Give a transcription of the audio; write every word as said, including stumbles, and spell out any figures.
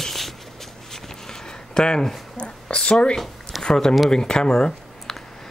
Then, sorry for the moving camera.